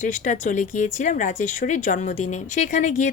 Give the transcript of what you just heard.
শ্রেষ্ঠা চলে গিয়েছিলাম রাজেশ্বরীর জন্মদিনে। সেখানে গিয়ে।